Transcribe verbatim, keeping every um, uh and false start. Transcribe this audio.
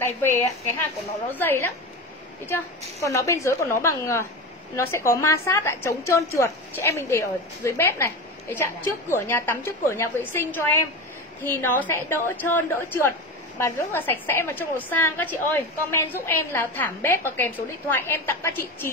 Này về cái hạt của nó nó dày lắm, thấy chưa? Còn nó bên dưới của nó bằng, nó sẽ có ma sát ạ, chống trơn trượt. Chị em mình để ở dưới bếp này, đấy chị, trước cửa nhà tắm, trước cửa nhà vệ sinh cho em thì nó sẽ đỡ trơn, đỡ trượt và rất là sạch sẽ và trông nó sang các chị ơi. Comment giúp em là thảm bếp và kèm số điện thoại, em tặng các chị chín.